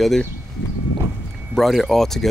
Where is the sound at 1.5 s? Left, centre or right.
Centre.